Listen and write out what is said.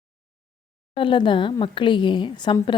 ಕಾಲದ ಮಕ್ಕಳಿಗೆ.